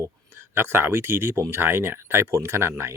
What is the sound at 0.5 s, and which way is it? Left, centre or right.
Speech, right.